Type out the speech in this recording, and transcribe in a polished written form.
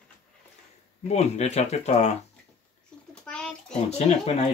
Bun, deci atâta conține. Până aici.